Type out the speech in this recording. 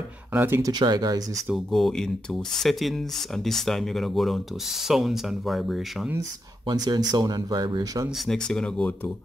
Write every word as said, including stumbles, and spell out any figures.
Another thing to try, guys, is to go into settings, and this time you're gonna go down to sounds and vibrations. Once you're in sound and vibrations, next you're gonna go to